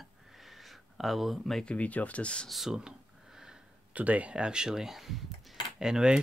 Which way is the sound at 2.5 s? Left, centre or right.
Centre.